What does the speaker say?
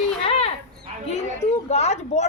হ্যাঁ, কিন্তু গাছ বড়।